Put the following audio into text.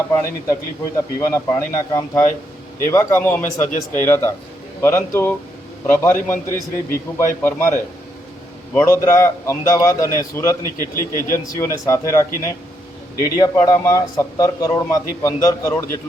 પાણીની તકલીફ હોય તો પીવાના પાણીના કામ થાય, એવા કામો અમે સજેસ્ટ કર્યા હતા. પરંતુ પ્રભારી મંત્રી શ્રી ભીખુભાઈ પરમારે વડોદરા, અમદાવાદ અને સુરતની કેટલીક એજન્સીઓને સાથે રાખીને ડેડિયાપાડામાં 17 કરોડમાંથી 15 કરોડ જેટલું.